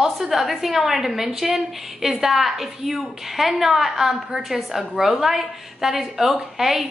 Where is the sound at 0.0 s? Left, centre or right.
Centre.